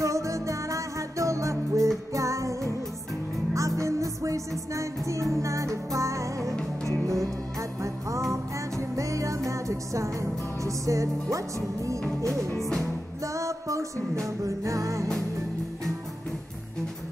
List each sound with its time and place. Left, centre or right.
0.0 s music: right
8.3 s music: right
12.5 s music: centre
13.2 s music: right